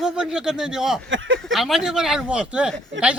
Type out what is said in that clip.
पण शकत नाही देवा. आम्हाला पण अनुभव असतोय काही.